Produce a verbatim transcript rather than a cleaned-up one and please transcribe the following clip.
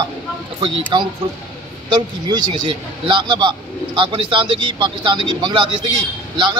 ꯑꯩꯈꯣꯏꯒꯤ ꯀꯥꯡꯂꯨꯞ ꯐꯨꯔꯨꯞ ꯇꯔꯨꯛꯀꯤ ꯃꯤꯑꯣꯏꯁꯤꯡ ꯑꯁꯦ ꯂꯥꯛꯅꯕ ꯑꯐꯒꯥꯅꯤꯁꯇꯥꯟꯗꯒꯤ, ꯄꯥꯀꯤꯁꯇꯥꯟꯗꯒꯤ, ꯕꯪꯒ꯭ꯂꯥꯗꯦꯁꯇꯒꯤ ꯂꯥꯛꯅꯕ।